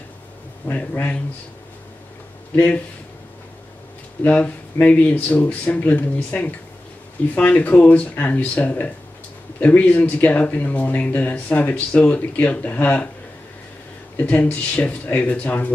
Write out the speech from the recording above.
When it rains. Live, love, maybe it's all simpler than you think. You find a cause and you serve it. The reason to get up in the morning, the savage thought, the guilt, the hurt, they tend to shift over time.